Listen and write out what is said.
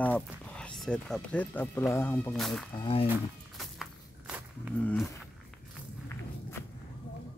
Up, set up, set up lang pag may time.